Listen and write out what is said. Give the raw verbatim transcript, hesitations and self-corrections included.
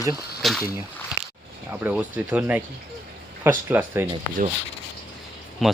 જો કન્ટિન્યુ. આપણે ઓસરી ધોઈ નાખી, ફર્સ્ટ ક્લાસ થઈ નાખી, જો.